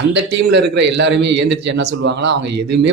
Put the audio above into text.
அந்த டீம்ல இருக்கிற எல்லாருமே ஏந்திரிச்சு என்ன சொல்லுவாங்கன்னா, அவங்க எதுவுமே